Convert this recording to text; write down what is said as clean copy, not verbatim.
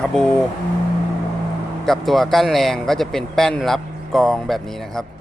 คาบู กับตัวกั้นแรงก็จะเป็นแป้นรับกองแบบนี้นะครับ